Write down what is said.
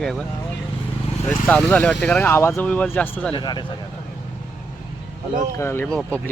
काय बरं, रेस चालू झाले वाटते, कारण आवाज बिवाज जास्त झाले. गाड्या सगळ्या. अलर्ट करायला बाबा पब्लिक.